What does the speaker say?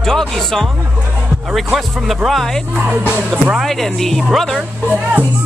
Doggy song, a request from the bride and the brother.